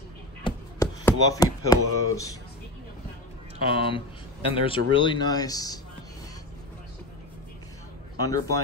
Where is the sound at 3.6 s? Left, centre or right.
Centre.